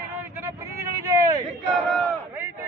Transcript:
ಜನಪ್ರತಿನಿಧಿಗಳಿಗೆ. ರೈತ.